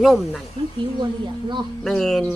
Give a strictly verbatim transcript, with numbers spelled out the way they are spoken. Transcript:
ยมนั่น มันผิวบ่เรียบเนาะ แม่น.